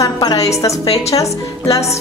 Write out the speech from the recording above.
Para estas fechas las